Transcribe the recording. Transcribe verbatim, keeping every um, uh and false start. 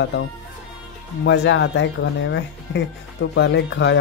हूँ, मज़ा आता है खाने में। तो पहले खाया।